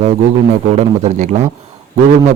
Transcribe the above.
அதாவது கூகுள் மேப்போட நம்ம தெரிஞ்சுக்கலாம். Google map.